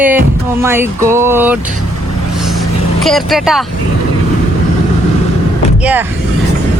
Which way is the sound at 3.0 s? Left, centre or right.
Centre.